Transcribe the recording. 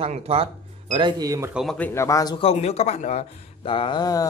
Thăng thoát. Ở đây thì mật khẩu mặc định là 3 số 0. Nếu các bạn đã